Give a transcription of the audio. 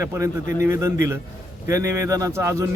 पर्यंत ते निवेदन दिलं. त्या निवेदनाचं अजून.